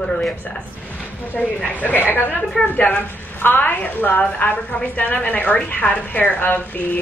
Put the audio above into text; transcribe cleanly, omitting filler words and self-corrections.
Literally obsessed. What should I do next? Okay, I got another pair of denim. I love Abercrombie's denim, and I already had a pair of the